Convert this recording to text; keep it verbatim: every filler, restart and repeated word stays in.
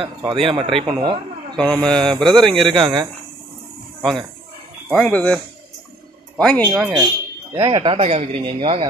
So அதையும் நம்ம try பண்ணுவோம். ஸோ நம்ம பிரதர் இங்கே இருக்காங்க. வாங்க வாங்க பிரதர், வாங்க இங்கே வாங்க. ஏங்க டாட்டா காமிக்கிறீங்க, இங்கே வாங்க.